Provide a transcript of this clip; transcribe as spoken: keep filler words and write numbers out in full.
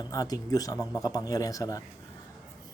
Ng ating Diyos Amang makapangyarihan sa lahat.